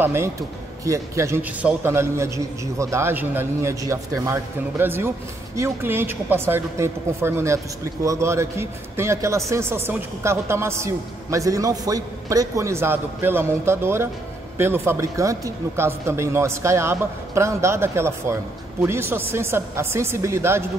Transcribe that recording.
Que a gente solta na linha de rodagem, na linha de aftermarket no Brasil, e o cliente, com o passar do tempo, conforme o Neto explicou agora aqui, tem aquela sensação de que o carro está macio, mas ele não foi preconizado pela montadora, pelo fabricante, no caso também nós, Kayaba, para andar daquela forma. Por isso a sensibilidade do